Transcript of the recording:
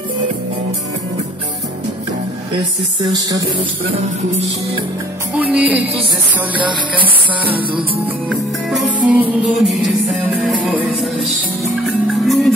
Esses seus cabelos brancos, bonitos, esse olhar cansado, profundo, me dizendo coisas.